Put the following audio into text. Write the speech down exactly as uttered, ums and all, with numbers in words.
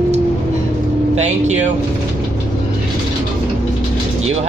Thank you. You